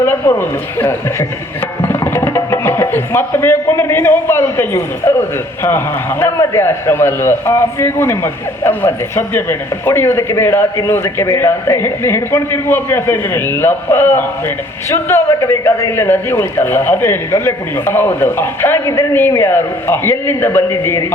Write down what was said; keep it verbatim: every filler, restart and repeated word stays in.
ಬರುವುದು. ಮತ್ತೆ ಬೇಕು ಅಂದ್ರೆ ನೀನೇ ಹೋಗಿ ಬಾಗಿಲು ತೆಗೆಯುವುದು. ಹೌದು. ಹಾ ಹಾ ಹಾ. ನಮ್ಮದೇ ಆಶ್ರಮ ಅಲ್ವಾ? ಆ, ಬೇಗೂ ನಿಮ್ಮದೇ. ನಮ್ಮದೇ. ಸದ್ಯ ಬೇಡ. ಕುಡಿಯುವುದಕ್ಕೆ ಬೇಡ, ತಿನ್ನುವುದಕ್ಕೆ ಬೇಡ ಅಂತ ಹೇಳಿ. ನೀ ಹಿಡ್ಕೊಂಡು ತಿರುಗುವ ಅಭ್ಯಾಸ ಇಲ್ಲವೇ? ಇಲ್ಲಪ್ಪ. ಹಾ, ಬೇಡ. ಶುದ್ಧೋದಕ ಬೇಕಾದ್ರೆ ಇಲ್ಲಿ ನದಿ ಉಂಟಲ್ಲ. ಅದೇ ಹೇಳಿದ್ದು, ಅಲ್ಲೇ ಕುಡಿಯೋಣ. ಹೌದು. ಹಾಗಿದ್ರೆ ನೀವು ಯಾರು, ಎಲ್ಲಿಂದ ಬಂದಿದ್ದೀರಿ?